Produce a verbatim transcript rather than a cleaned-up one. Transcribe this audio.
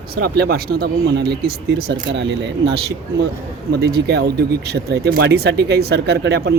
Sir, आपल्या भाषणात आपण म्हणाले की स्थिर सरकार आलेलं आहे. नाशिक म मध्ये जी काही औद्योगिक क्षेत्र आहे, ते वाढीसाठी काही सरकारकडे आपण.